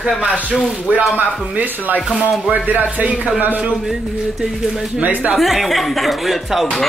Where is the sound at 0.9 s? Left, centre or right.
Right.